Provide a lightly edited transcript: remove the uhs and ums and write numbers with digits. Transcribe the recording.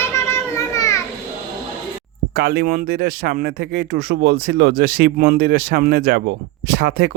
কালী মন্দিরের সামনে থেকেই টুসু বলছিল যে শিব মন্দিরের সামনে যাব। সাথে।